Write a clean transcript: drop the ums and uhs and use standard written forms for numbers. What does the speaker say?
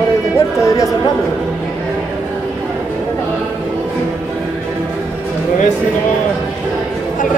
De puerta debería ser rápido. Al revés, sí, no. Al